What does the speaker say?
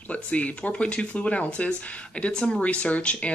Let's see, 4.2 fluid ounces. I did some research and